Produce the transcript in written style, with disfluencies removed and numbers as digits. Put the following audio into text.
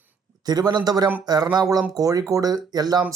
തിരുവനന്തപുരം, എറണാകുളം, കോഴിക്കോട് എല്ലാം.